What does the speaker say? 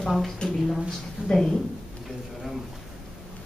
About to be launched today. Intenționăm.